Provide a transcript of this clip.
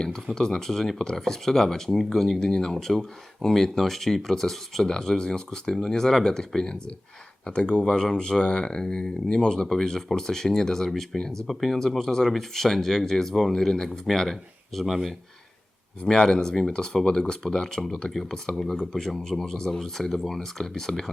No to znaczy, że nie potrafi sprzedawać. Nikt go nigdy nie nauczył umiejętności i procesu sprzedaży, w związku z tym no, nie zarabia tych pieniędzy. Dlatego uważam, że nie można powiedzieć, że w Polsce się nie da zarobić pieniędzy, bo pieniądze można zarobić wszędzie, gdzie jest wolny rynek w miarę, że mamy w miarę, nazwijmy to, swobodę gospodarczą do takiego podstawowego poziomu, że można założyć sobie dowolny sklep i sobie